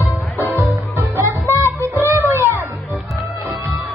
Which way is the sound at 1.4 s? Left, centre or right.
Left.